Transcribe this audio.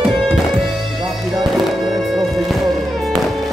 Va girando nuestro Señor.